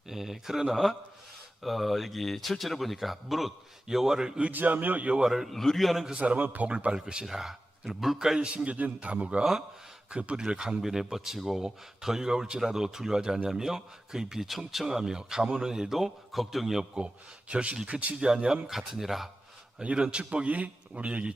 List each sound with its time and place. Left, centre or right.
0.1 s speech: centre
4.5 s a man's voice: right
5.2 s speech: centre
6.1 s a man's voice: right; by 8.4 s centre
8.4 s a man's voice: right
9.4 s speech: centre
10.1 s speech: right; by 16.8 s centre
17.5 s a man's voice: right
18.7 s speech: centre
19.8 s a man's voice: right